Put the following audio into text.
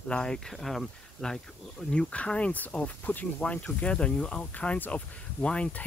Like new kinds of putting wine together, new kinds of wine.